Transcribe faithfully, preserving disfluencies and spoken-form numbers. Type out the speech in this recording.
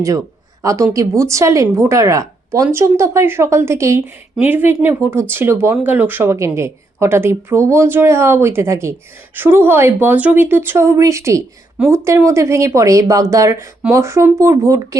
আতঙ্কে বুথ ছাড়লেন ভোটাররা। পঞ্চম দফায় সকাল থেকেই নির্বিঘ্নে ভোট হচ্ছিল বনগাঁ লোকসভা কেন্দ্রে। হঠাৎই প্রবল জোরে হাওয়া বইতে থাকে, শুরু হয় বজ্রবিদ্যুৎ সহ বৃষ্টি। মুহূর্তের মধ্যে ভেঙে পড়ে বাগদার মশরমপুর ভোট।